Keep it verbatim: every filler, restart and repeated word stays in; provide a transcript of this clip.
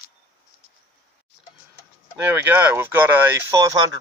There we go, we've got a five hundred.